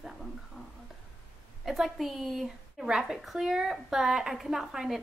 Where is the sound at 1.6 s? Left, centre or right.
Centre.